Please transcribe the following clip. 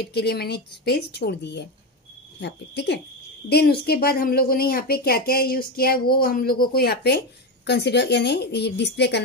के लिए मैंने स्पेस छोड़ दी है यहाँ पे, ठीक है। Then उसके बाद हम लोगों ने यहाँ पे क्या क्या यूज किया है वो हम लोगों को यहाँ पे कंसिडर यानी डिस्प्ले करना।